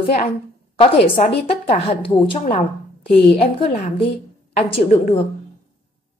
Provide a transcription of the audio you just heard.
Với anh, có thể xóa đi tất cả hận thù trong lòng thì em cứ làm đi, anh chịu đựng được.